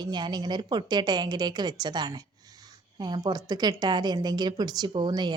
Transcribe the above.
ഞാനിങ്ങനെ ഒരു പൊട്ടിയ ടാങ്കിലേക്ക് വെച്ചതാണ്. പുറത്തേക്ക് ഇട്ടാൽ എന്തെങ്കിലും പിടിച്ച് പോകുമെന്ന്.